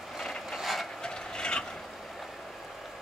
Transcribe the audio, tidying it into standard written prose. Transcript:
(no speech)